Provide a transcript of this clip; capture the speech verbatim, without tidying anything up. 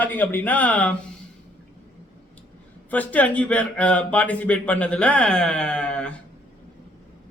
பார்த்தீங்க அப்படின்னா ஃபர்ஸ்ட் அஞ்சு பேர் பார்ட்டிசிபேட் பண்ணதுல.